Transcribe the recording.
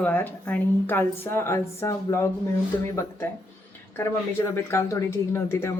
आणि कालचा आजचा व्लॉग मिळून तुम्ही बघताय, कारण मम्मीची तब्येत काल थोडी ठीक नव्हती, त्यामुळे.